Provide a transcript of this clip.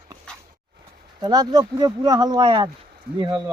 તલા તો પૂરેપૂરા હલવાય આજ. ની હલવા.